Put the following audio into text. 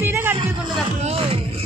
కనిపించకుండా.